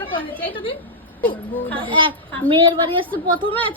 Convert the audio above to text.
মেয়ের বাড়ি এসছে প্রথমে।